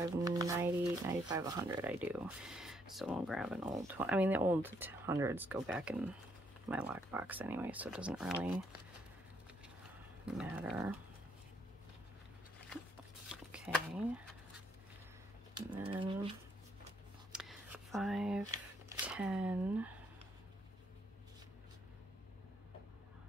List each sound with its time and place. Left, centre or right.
0.0 s speech: centre
10.2 s speech: centre
13.3 s a sound: centre
15.5 s speech: centre
17.3 s a sound: centre
18.4 s speech: centre